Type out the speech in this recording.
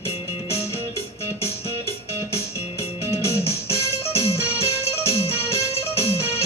(no speech)